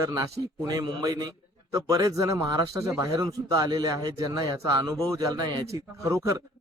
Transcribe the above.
नाशिक, पुणे, मुंबई नाही तर बरेच जण महाराष्ट्राच्या बाहेरून सुद्धा आलेले आहेत, ज्यांना याचा अनुभव, ज्यांना याची खरोखर.